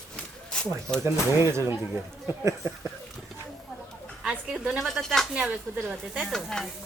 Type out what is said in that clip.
ওইখান থেকে ভেঙে গেছে ওখান থেকে। আজকে ধনে পাতা চাটনি হবে খুদের ভাতে, তাই তো? হ্যাঁ।